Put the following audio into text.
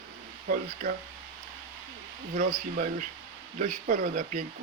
Polska w Rosji ma już dość sporo na pieńku.